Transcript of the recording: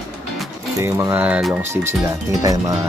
Ito yung mga long sleeves nila. Tingin tayo ng mga